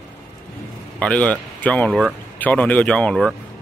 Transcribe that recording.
把这个卷网轮调整这个卷网轮。